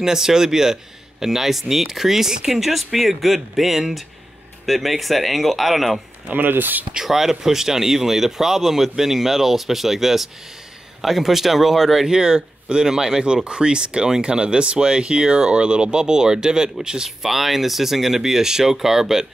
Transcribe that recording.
Necessarily be a nice, neat crease. It can just be a good bend that makes that angle. I don't know. I'm going to just try to push down evenly. The problem with bending metal, especially like this, I can push down real hard right here, but then it might make a little crease going kind of this way here, or a little bubble or a divot, which is fine. This isn't going to be a show car, but